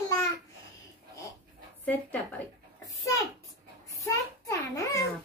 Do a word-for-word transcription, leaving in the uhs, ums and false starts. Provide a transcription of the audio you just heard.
സെറ്റാ പറയും. Set set ആണ്.